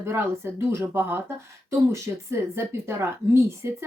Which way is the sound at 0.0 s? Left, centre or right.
Right.